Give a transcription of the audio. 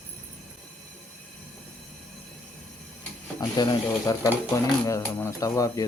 అంతేనండి. ఒకసారి కలుపుకొని ఇంకా మనం స్టవ్ ఆఫ్.